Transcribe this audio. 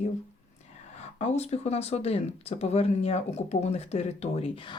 А успіх у нас один – це повернення окупованих територій.